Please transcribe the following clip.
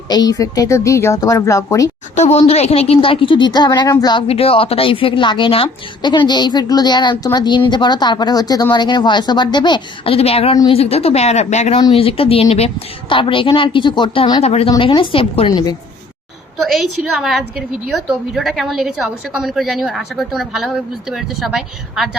এই ইফেক্টটাই তো দিই যতবার ব্লগ করি। তো বন্ধুরা, এখানে কিন্তু আর কিছু দিতে হবে না, কারণ ব্লগ ভিডিও অতটা ইফেক্ট লাগে না। তো এখানে যে ইফেক্টগুলো দেওয়ার তোমরা দিয়ে নিতে পারো। তারপরে হচ্ছে তোমার এখানে ভয়েস ওভার দেবে, আর যদি ব্যাকগ্রাউন্ড মিউজিক দেবে তো ব্যাকগ্রাউন্ড মিউজিকটা দিয়ে নেবে। তারপরে এখানে আর কিছু করতে হবে না, তারপরে তোমরা এখানে সেভ করে নেবে। তো এই ছিল আমার আজকের ভিডিও। তো ভিডিওটা কেমন লেগেছে অবশ্যই কমেন্ট করে জানিও। আশা করি তোমরা ভালোভাবে বুঝতে পেরেছো সবাই। আর।